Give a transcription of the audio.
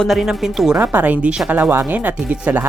Na rin ng pintura para hindi siya kalawangin at higit sa lahat.